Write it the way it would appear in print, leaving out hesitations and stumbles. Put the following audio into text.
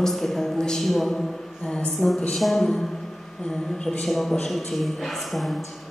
Polskie tam wnosiło snopy siana, żeby się mogło szybciej spalić.